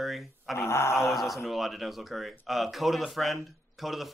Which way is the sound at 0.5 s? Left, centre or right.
Left.